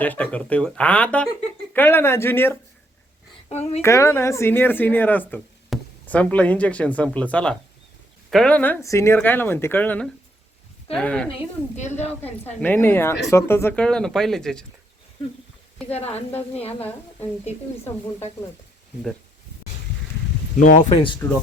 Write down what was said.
चेष्टा करतोय हा. आता कळलं ना ज्युनियर? मग मी कळलं ना, सिनियर सिनियर असतो. संपलं इंजेक्शन, संपलं, चला. कळलं ना सिनियर कायला म्हणते, कळलं ना? कळलं नाही, इथून तेल दवाखान्यात सांडलं. नाही, स्वतःच कळलं ना पहिल्याच याच्यात. जरा अंदाज नाही आला आणि ते तुम्ही संपून टाकलं होतं. No offence to.